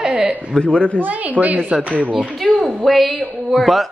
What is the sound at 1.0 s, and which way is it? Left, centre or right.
A child's voice, right.